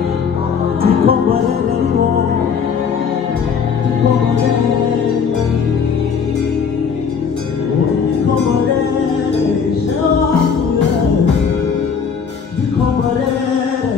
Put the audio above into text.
Ndikomborereiwo, ndikomborere, ndikomborere, Ishe wangu, ndikomborere.